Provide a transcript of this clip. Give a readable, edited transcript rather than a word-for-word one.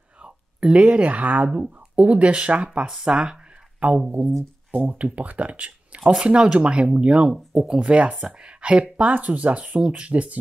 ler errado ou deixar passar algum ponto importante. Ao final de uma reunião ou conversa, repasse os assuntos